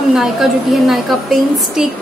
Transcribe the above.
नायका, जो कि है नायका पेन स्टिक।